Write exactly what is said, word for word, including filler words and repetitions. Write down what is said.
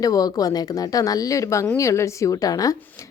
Work വന്നേക്കുന്നത് കേട്ടോ. നല്ലൊരു ഭംഗിയുള്ളൊരു സ്യൂട്ടാണ്.